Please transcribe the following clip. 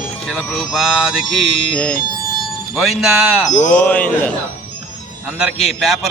శ్రీల ప్రభుపాదికి గోవిందా గోవింద. అందరికీ పేపర్.